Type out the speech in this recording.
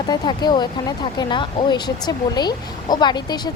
থাকে, ও এখানে থাকে না। ও এসেছে বলেই, ও বাড়িতে এসেছে।